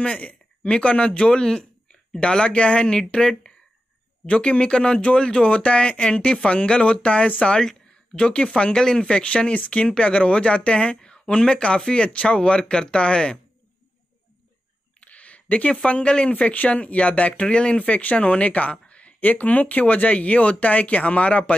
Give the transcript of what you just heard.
में मिकोनाजोल डाला गया है, निट्रेट, जो कि मिकोनाजोल जो होता है एंटी फंगल होता है साल्ट, जो कि fungal infection skin पे अगर हो जाते हैं उनमें काफ़ी अच्छा वर्क करता है। देखिए, फंगल इन्फेक्शन या बैक्टीरियल इन्फेक्शन होने का एक मुख्य वजह ये होता है कि हमारा